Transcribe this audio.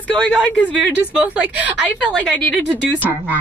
Going on, because we were just both like, I felt like I needed to do something.